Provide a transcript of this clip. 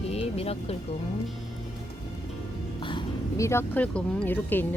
미라클금, 미라클금 이렇게 있는.